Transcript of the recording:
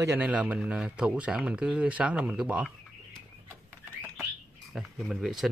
Cho nên là mình thủ sẵn, mình cứ sáng ra mình cứ bỏ. Đây, thì mình vệ sinh.